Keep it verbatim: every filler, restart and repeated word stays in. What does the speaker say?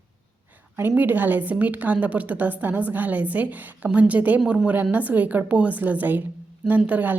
आणि मीठ घालायचे. मीठ कांदा परतत असतानाच घालायचे, म्हणजे ते मुरमुऱ्यांना सगळीकडे पोहोचलं जाईल. नंतर घालायचं.